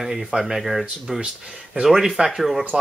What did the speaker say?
85 megahertz boost. It's already factory overclocked.